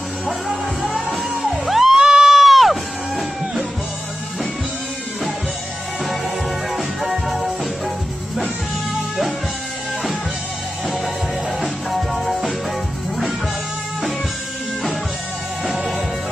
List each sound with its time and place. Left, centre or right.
1.1 s music: centre
2.0 s music: centre
6.8 s music: centre
8.9 s music: centre
11.6 s music: centre
15.6 s music: centre